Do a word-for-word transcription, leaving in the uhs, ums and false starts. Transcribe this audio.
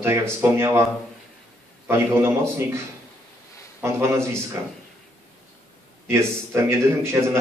Tak jak wspomniała pani pełnomocnik, mam dwa nazwiska. Jestem jedynym księdzem na